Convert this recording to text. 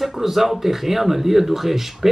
Cruzar o terreno ali do respeito.